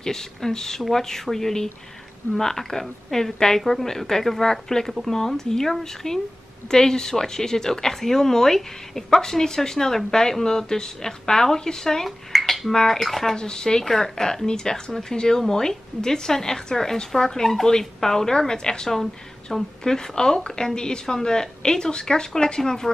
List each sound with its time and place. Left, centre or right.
0.0 s speech: centre
13.4 s speech: centre